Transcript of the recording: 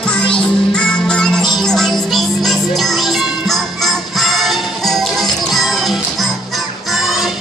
Toys, all for the little ones' Christmas joys. Oh, oh, oh, who wouldn't go? Oh, oh, oh.